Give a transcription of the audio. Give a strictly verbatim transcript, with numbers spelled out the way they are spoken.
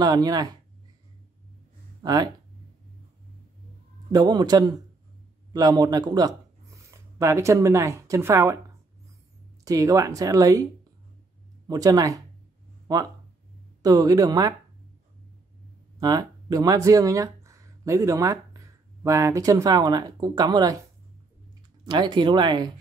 Như này. Đấy. Đấu vào một chân lờ một này cũng được. Và cái chân bên này, chân phao ấy, thì các bạn sẽ lấy một chân này, đúng không ạ? Từ cái đường mát. Đấy, đường mát riêng ấy nhá, lấy từ đường mát, và cái chân phao còn lại cũng cắm vào đây. Đấy, thì lúc này.